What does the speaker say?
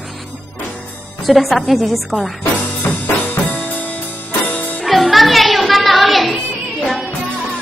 Sudah saatnya Zizi sekolah. Kembang ya yuk kata Olin. Iya.